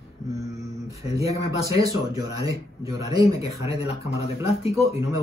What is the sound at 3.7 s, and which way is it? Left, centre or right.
Speech, left.